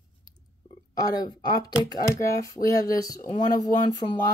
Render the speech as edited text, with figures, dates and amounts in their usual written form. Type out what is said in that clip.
Out of Optic autograph. We have this 1 of 1 from